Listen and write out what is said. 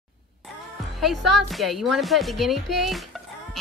Hey Sasuke, you want to pet the guinea pig?